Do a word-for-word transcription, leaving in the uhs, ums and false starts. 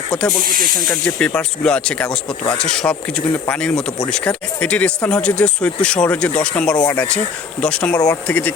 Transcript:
কথা বলবো যে এখানকার যে পেপারসগুলো আছে, কাগজপত্র আছে, সব কিছু কিন্তু পানির মতো পরিষ্কার। এটির স্থান হচ্ছে যে সৈয়দপুর শহরের যে দশ নম্বর ওয়ার্ড আছে, দশ নম্বর ওয়ার্ড থেকে যে।